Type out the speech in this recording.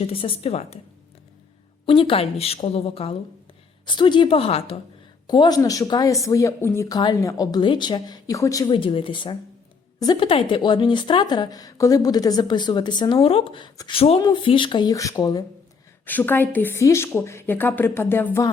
Вчитися співати. Унікальність школу вокалу. Студії багато. Кожна шукає своє унікальне обличчя і хоче виділитися. Запитайте у адміністратора, коли будете записуватися на урок, в чому фішка їх школи. Шукайте фішку, яка припаде вам.